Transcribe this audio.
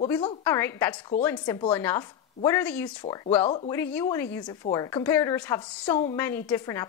will be low. All right, that's cool and simple enough. What are they used for? Well, what do you want to use it for? Comparators have so many different